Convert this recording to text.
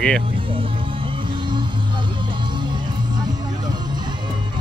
Gea.